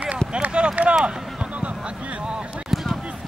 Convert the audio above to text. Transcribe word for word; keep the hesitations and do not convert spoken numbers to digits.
Teraz, teraz, teraz!